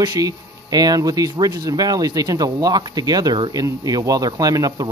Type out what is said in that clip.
And with these ridges and valleys, they tend to lock together while they're climbing up the